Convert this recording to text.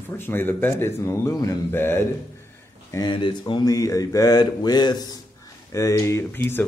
Unfortunately, the bed is an aluminum bed, and it's only a bed with a piece of